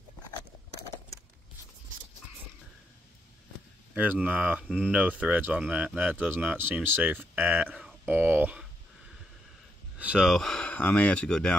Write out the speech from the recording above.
There's no threads on that. That does not seem safe at all. So I may have to go down.